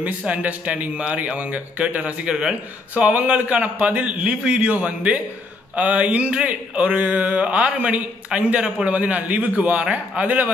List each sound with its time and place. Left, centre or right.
0.0 s speech: right